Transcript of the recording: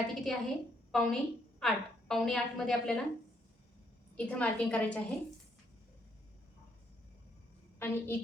छाती किती आहे? 7.75. 7.75मध्ये आपल्याला इथं मार्किंग करायचे आहे आणि.